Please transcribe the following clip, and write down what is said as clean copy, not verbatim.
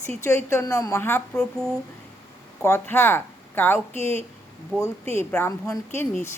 শ্রীচৈতন্য মহাপ্রভু কথা কাউকে বলতে ব্রাহ্মণকে নিষেধ।